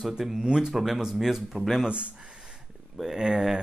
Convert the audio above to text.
A ter muitos problemas mesmo, problemas.